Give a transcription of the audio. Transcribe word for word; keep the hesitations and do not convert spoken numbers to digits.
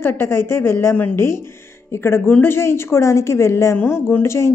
కట్టకైతే వెళ్ళామండి. ఇక్కడ గుండు చేయించుకోవడానికి వెళ్ళాము. గుండు చేయించు.